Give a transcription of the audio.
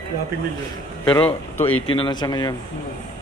Kalahating milyon. Pero 280 na lang siya ngayon.